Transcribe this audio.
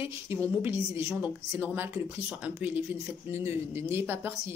Ils vont mobiliser des gens, donc c'est normal que le prix soit un peu élevé. N'ayez pas peur si